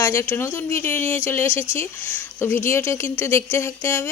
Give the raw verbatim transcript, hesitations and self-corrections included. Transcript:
আজ একটা নতুন ভিডিও নিয়ে চলে এসেছি। তো ভিডিওটা কিন্তু দেখতে থাকতে হবে।